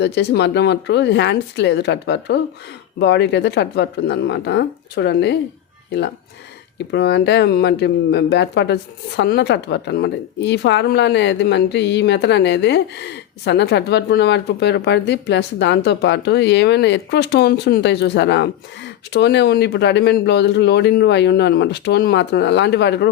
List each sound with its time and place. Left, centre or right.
0.0 s speech: left
6.7 s speech: left